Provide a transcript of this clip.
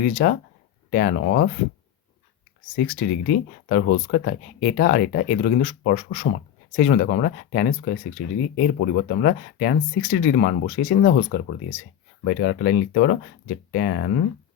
যা, tan of 60 degree তার whole square তাই। এটা আর এটা, এ দুটো কিন্তু পরস্পর সমান। সেই জন্য দেখো, আমরা tan square 60 degree এর পরিবর্তে আমরা ট্যান 60 ডিগ্রির মান বসিয়েছি, না হোল স্কোয়ার করে দিয়েছি। বা এটা আরেকটা লাইন লিখতে পারো যে ট্যান।